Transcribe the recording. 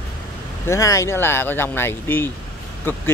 Thứ hai nữa là cái dòng này đi cực kỳ.